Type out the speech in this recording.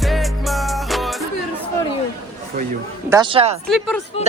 Slippers for you. For you. Даша! Slippers for.